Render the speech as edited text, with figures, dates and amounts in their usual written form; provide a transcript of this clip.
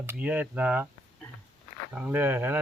बिया आहेत ना चांगले आहे ना.